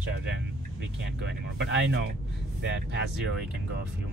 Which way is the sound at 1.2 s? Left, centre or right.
Right.